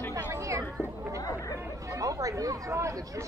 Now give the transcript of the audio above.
Right here. Oh, right here.